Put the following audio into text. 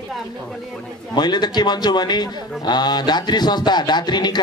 मैले त के भन्छु भने दात्री संस्था, दात्री निकाय।